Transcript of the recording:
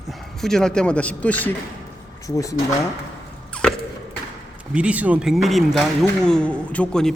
후진할 때마다 10도씩 주고 있습니다. 미리수는 100mm입니다. 요구 조건이.